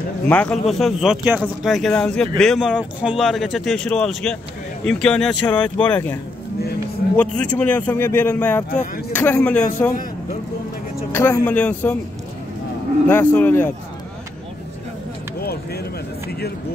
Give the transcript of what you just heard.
Ma'qul bo'lsa, zotga qiziqqan akalarimizga bemalol qonlarigacha tekshirib olishga imkoniyat, sharoit bor ekan. 33 million so'mga berilmayapti, 40 million so'm, 40 million so'm narx so'ralyapti. Bor fermada sigir.